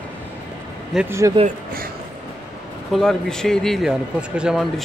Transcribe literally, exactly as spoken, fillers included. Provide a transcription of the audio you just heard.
Neticede kolay bir şey değil yani. Koskocaman bir